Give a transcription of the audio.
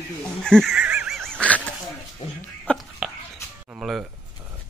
നമ്മൾ.